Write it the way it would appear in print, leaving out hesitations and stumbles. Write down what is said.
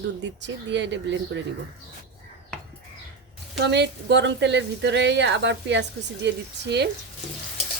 দুধ দিচ্ছি, দিয়ে এটা ব্লেন্ড করে নিব। তো আমি গরম তেলের ভিতরেই আবার পেঁয়াজ কুচি দিয়ে দিচ্ছি।